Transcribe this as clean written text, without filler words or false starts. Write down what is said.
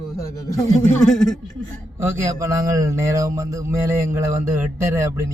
Okay, அப்போ நாங்கள் நேரம் வந்து உண்மையிலே எங்களை வந்து 8:30 அப்படின்னு.